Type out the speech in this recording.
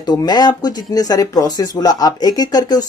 तो मैं आपको जितने सारे प्रोसेस बोला आप एक एक करके उस